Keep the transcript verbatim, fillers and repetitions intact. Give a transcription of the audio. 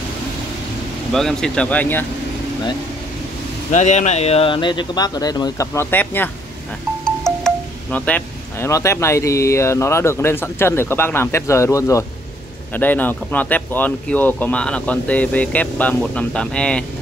Vâng, em xin chào các anh nhé. Đấy. Đây thì em lại lên cho các bác ở đây là một cặp loa tép nhá. Loa tép. Đấy, loa tép này thì nó đã được lên sẵn chân để các bác làm tép rời luôn rồi. Ở đây là cặp loa tép của Onkyo có mã là con T V ba một năm tám E.